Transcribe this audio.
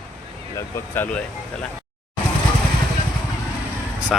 लगभग चालू आहे. चला.